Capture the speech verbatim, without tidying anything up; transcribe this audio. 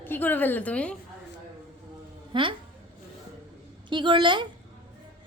কি করে ফেললে তুমি? হ্যাঁ, কি করলে?